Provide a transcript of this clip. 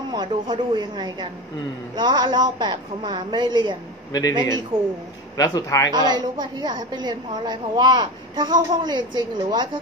หมอดูเขาดูยังไงกัน อืม แล้วลอกแบบเขามาไม่ได้เรียน ไม่ได้เรียน ไม่มีครู แล้วสุดท้ายก็ อะไรรู้ป่ะที่อยากให้ไปเรียนเพราะอะไร เพราะว่าถ้าเข้าห้องเรียนจริงหรือว่าถ้า